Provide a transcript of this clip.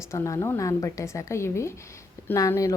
నానబెట్టేశాక ఇవి నానే.